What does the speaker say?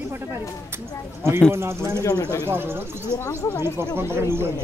और ये नाथ।